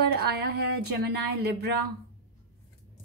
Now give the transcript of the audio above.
आया है Gemini, Libra.